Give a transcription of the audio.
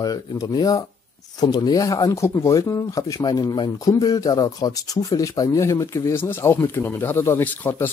In der Nähe, von der Nähe her angucken wollten, habe ich meinen Kumpel, der da gerade zufällig bei mir hier mit gewesen ist, auch mitgenommen. Der hatte da nichts gerade Besseres.